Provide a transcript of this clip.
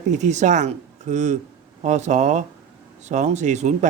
ปีที่สร้างคือ พ.ศ. 2408